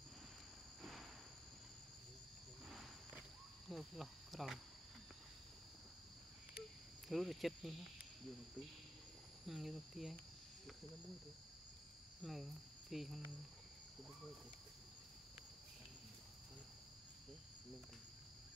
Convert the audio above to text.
នៅផ្លោះក្រោមឬចិត្តនេះ យកពី យកពីហើយ គឺមួយទេ នៅពីហ្នឹង គឺមួយទេមានទេ។